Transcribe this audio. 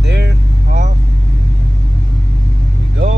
There, off we go.